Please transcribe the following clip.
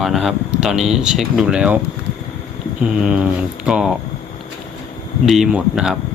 นะครับ ตอนนี้เช็คดูแล้ว ก็ ดีหมดนะครับ